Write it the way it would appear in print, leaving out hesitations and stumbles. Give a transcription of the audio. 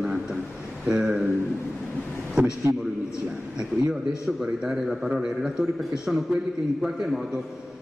Come stimolo iniziale. Ecco, io adesso vorrei dare la parola ai relatori perché sono quelli che in qualche modo